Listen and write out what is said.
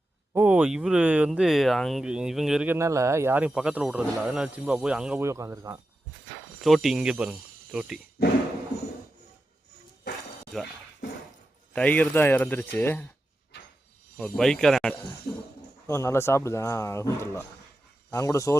ஓ, இவர் வந்து அங்கே இவங்க இருக்கிறனால யாரையும் பக்கத்தில் விட்றதில்ல. அதனால சிம்பா போய் அங்கே போய் உட்காந்துருக்கான். சோட்டி இங்கே பாருங்க, சோட்டி டைகர் தான் இறந்துருச்சு. ஒரு பைக்காரன். ஓ, நல்லா சாப்பிடுதான், அல்ஹம்துலில்லாஹ். நான் கூட சோறு.